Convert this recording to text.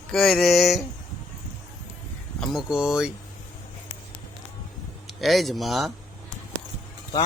কই রে আম্মু কই? এই যে মা।